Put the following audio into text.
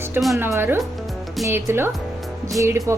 ఇష్టం ఉన్నవారు నేతిలో జీడిపప్పు.